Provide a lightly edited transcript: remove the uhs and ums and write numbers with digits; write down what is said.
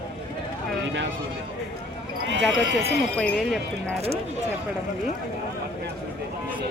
జత వచ్చేసి 30,000 చెప్తున్నారు చెప్పడం ఇవి.